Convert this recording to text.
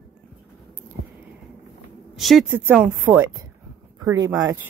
Shoots its own foot, pretty much.